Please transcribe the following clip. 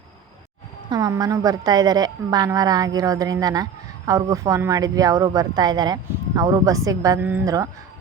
ನಮ್ಮಮ್ಮನೂ ಬರ್ತಾ ಇದ್ದಾರೆ. ಭಾನುವಾರ ಆಗಿರೋದ್ರಿಂದನ ಅವ್ರಿಗೂ ಫೋನ್ ಮಾಡಿದ್ವಿ, ಅವರು ಬರ್ತಾ ಇದ್ದಾರೆ. ಅವರು ಬಸ್ಸಿಗೆ ಬಂದರು.